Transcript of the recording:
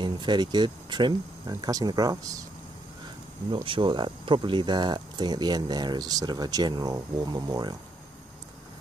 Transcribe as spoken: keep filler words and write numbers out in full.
In fairly good trim and cutting the grass. I'm not sure that probably that thing at the end there is a sort of a general war memorial.